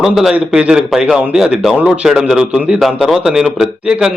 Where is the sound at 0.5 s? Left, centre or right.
Right.